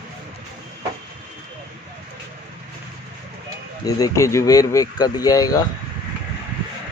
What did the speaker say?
ये देखिए जुबेर बेग का दिया आएगा।